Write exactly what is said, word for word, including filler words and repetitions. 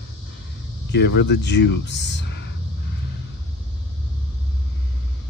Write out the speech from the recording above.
Give her the juice.